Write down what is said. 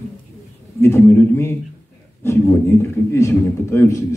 Этими людьми сегодня, этих людей сегодня пытаются.